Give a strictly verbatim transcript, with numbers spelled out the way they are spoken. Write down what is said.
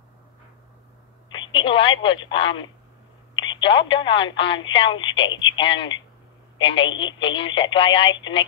Eaten Alive was um, it was all done on, on soundstage, and then they they used that dry ice to make.